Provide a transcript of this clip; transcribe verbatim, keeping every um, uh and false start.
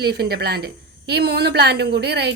ലീഫിന്റെ plant. ഈ മൂന്ന് പ്ലാന്റും കൂടി റേറ്റ്.